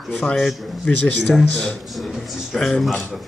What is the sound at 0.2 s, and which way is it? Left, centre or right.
Speech, centre.